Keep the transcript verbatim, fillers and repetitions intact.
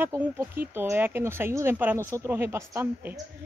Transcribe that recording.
Con un poquito, vea, que nos ayuden, para nosotros es bastante.